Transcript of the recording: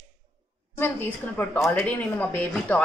మేము తీసుకున్న product already నేను మా బేబీతో.